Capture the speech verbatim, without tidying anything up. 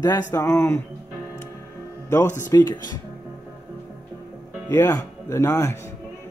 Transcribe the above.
That's the, um, those the speakers. Yeah, they're nice.